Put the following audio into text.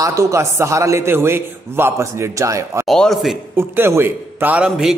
हाथों का सहारा लेते हुए वापस लेट जाएं और फिर उठते हुए प्रारंभिक।